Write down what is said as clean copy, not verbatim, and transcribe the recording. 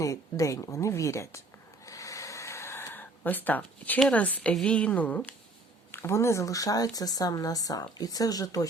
День вони вірять. Ось так. Через війну вони залишаються сам на сам. І це вже точно.